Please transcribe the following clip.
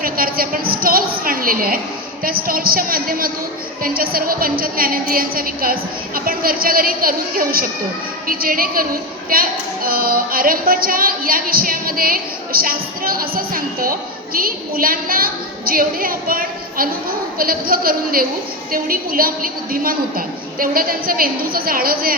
प्रकारचे आपण स्टॉल्स मांडलेले आहेत. त्या स्टॉल्सच्या माध्यमातून त्यांच्या सर्व पंचज्ञानेंद्रियांचा विकास आपण घरच्या घरी करून घेऊ शकतो, की जेणेकरून त्या आरंभाच्या या विषयामध्ये शास्त्र असं सांगतं की मुलांना जेवढे आपण अनुभव उपलब्ध करून देऊ, तेवढी मुलं आपली बुद्धिमान होतात, तेवढं त्यांचं मेंदूचं जाळं जे.